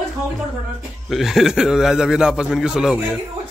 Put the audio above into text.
आज अभी ना आपस में इनकी सुलह हो गई है।